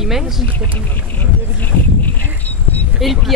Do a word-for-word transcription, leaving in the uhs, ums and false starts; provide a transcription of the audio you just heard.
E il.